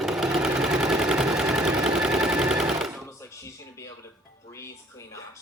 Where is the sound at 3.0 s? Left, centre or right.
Left.